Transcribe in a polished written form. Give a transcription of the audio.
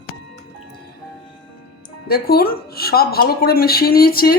দেখুন সব ভালো করে মিশিয়ে নিয়েছি।